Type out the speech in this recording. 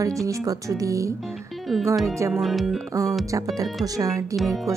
জিনিসপত্র দিয়ে, ঘরে যেমন চা পাতার খোসা, ডিমের খোসা।